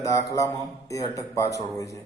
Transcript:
દાખલામાં એ અટક પાછળ હોય છે.